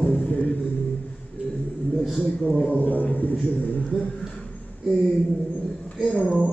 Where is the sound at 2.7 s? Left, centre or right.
Left.